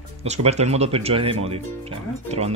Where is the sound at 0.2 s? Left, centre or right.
Centre.